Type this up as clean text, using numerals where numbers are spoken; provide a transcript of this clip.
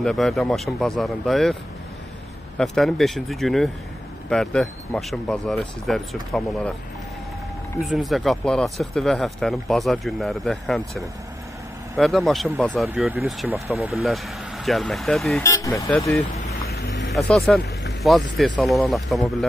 Bərdə maşın bazarındayıq. Həftənin 5-ci günü Bərdə maşın bazarı sizlər üçün tam olaraq üzünüzə qapılar açıqdır və həftənin bazar günləri də həmçinin. Bərdə maşın bazarı gördüyünüz kimi avtomobillər gəlməkdədir, getməkdədir. Əsasən VAZ istehsalı olan avtomobillər.